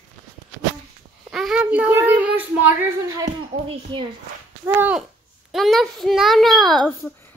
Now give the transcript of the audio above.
I have no. You could be more smarter and hide them over here. Well, I'm not enough.